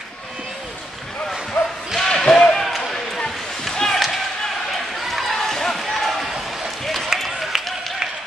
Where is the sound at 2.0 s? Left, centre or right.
Centre.